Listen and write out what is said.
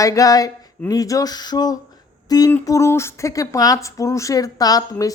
জায়গায় নিজস্ব 3 পুরুষ থেকে 5 পুরুষের তাঁত।